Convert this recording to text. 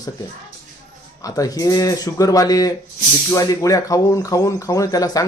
सत्य. आता हे शुगरवाले, बीपीवाले गोळ्या खाऊन खाऊन खाऊन त्याला सांग.